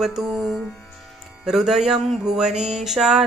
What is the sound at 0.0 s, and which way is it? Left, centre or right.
Music, centre.